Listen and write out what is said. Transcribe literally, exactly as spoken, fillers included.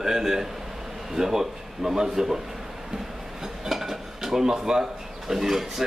האלה זהות, ממש זהות. כל מחבת אני יוצא.